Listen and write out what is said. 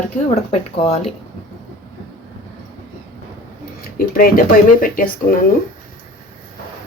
వరకు ఉడకపెట్టుకోవాలి. ఇప్పుడైతే పొయ్యి మీద పెట్టేసుకున్నాను.